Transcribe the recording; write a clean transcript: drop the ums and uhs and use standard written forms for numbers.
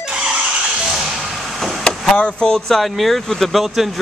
Power fold side mirrors with the built-in